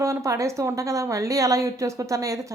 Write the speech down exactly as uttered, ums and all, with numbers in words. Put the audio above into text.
అని పడేస్తూ ఉంటాం కదా, మళ్ళీ ఎలా యూజ్ చేసుకోవచ్చు అనేది.